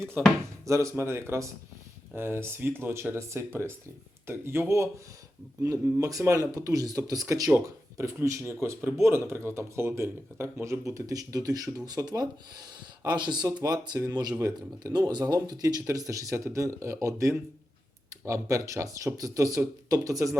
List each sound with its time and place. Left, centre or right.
0.6 s speech: right
13.1 s speech: right